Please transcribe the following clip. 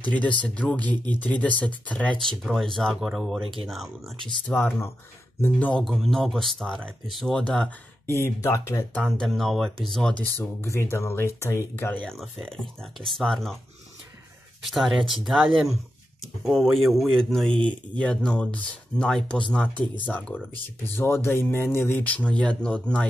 32. i 33. broj Zagora u originalu. Znači, stvarno, mnogo, mnogo stara epizoda i, dakle, tandem na ovoj epizodi su Guido Nolita i Gallieno Ferri. Dakle, stvarno, šta reći dalje? Ovo je ujedno i jedna od najpoznatijih Zagorovih epizoda i meni lično jedna od